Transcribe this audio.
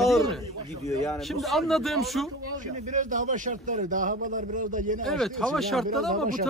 Değil mi? Gidiyor yani. Şimdi anladığım şu. Şimdi biraz da hava şartları, daha havalar biraz da yeni açtığı Evet, hava şartları için yani biraz hava ama bu